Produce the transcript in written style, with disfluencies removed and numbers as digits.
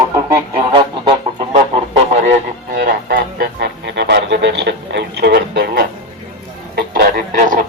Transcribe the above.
कौटुंबिक जीवनात सुद्धा कुटुंबापुरतं मर्यादित न राहता आमच्यासारख्यांना मार्गदर्शन आयुष्यभर करणं हे चारित्र्य.